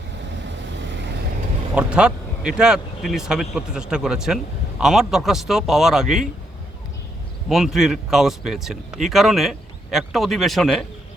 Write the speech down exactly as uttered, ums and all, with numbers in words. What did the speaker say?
অর্থাৎ এটা তিনি সাবিত করতে চেষ্টা করেছেন, আমার দরখাস্ত পাওয়ার আগেই মন্ত্রীর কাগজ পেয়েছেন। এই কারণে একটা অধিবেশনে।